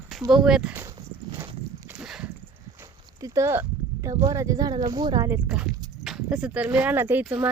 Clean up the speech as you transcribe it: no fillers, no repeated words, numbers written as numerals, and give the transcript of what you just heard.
बघूयात तिथं त्या बोराच्या झाडाला बोर आलेत का. तसं तर मी रानात यायचं.